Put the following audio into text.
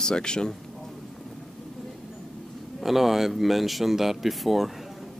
Section. I know I've mentioned that before.